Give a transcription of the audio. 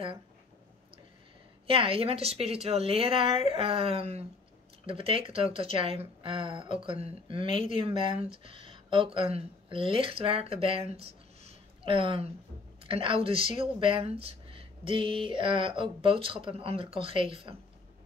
Ja, je bent een spiritueel leraar. Dat betekent ook dat jij ook een medium bent, ook een lichtwerker bent, een oude ziel bent die ook boodschappen aan anderen kan geven.